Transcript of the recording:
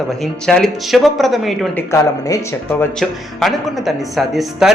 వహించాలి. శుభప్రదమైనటువంటి కాలమనే చెప్పవచ్చు. అనుకున్న దాన్ని సాధిస్తారు.